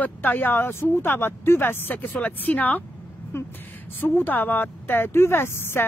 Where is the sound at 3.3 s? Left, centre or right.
Left.